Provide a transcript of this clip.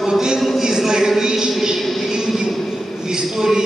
Один із найгероїчніших періодів в історії.